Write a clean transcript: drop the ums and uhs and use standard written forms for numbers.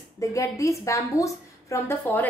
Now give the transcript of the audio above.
They get these bamboos from the forest.